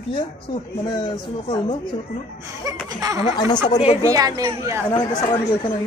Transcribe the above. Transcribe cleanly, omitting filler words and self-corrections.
কি মানে চুল ন চুল কোনো আইনা চাব দিব। আইনা চাব দিব এইখন।